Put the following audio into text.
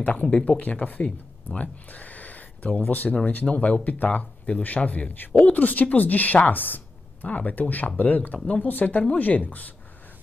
Com bem pouquinha cafeína, não é? Então você normalmente não vai optar pelo chá verde. Outros tipos de chás, vai ter um chá branco, não vão ser termogênicos.